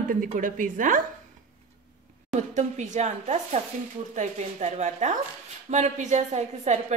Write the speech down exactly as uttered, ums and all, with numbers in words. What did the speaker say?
ఉంటుంది కూడా పిజ్జా. మొత్తం పిజ్జా అంతా స్టఫింగ్ పూర్తయిపోయిన తర్వాత మన పిజ్జా సైజుకి సరిపడ.